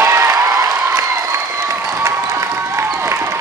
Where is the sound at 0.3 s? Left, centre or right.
Right.